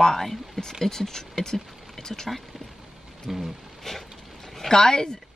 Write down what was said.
Why? It's attractive. Guys.